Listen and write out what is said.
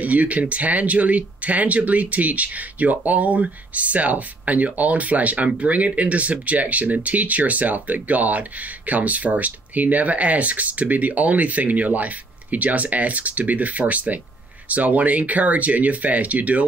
You can tangibly teach your own self and your own flesh and bring it into subjection and teach yourself that God comes first. He never asks to be the only thing in your life. He just asks to be the first thing. So I want to encourage you in your fast. You're doing